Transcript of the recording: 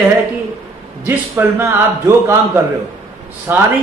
है कि जिस पल में आप जो काम कर रहे हो सारी।